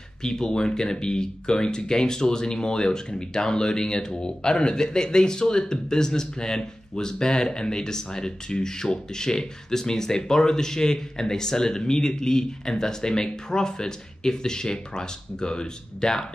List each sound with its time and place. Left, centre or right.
0.2 s a man's voice: left